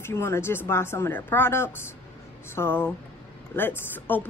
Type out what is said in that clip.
If you want to just buy some of their products. So let's open.